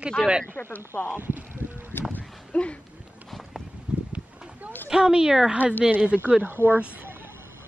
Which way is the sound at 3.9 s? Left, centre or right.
Right.